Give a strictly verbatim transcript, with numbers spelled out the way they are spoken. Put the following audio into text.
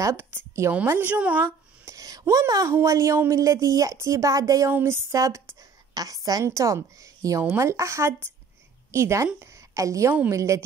يوم الجمعة. وما هو اليوم الذي يأتي بعد يوم السبت؟ أحسنتم، يوم الأحد. إذن اليوم الذي.